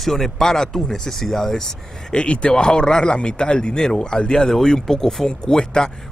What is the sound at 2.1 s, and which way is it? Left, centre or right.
Speech, left.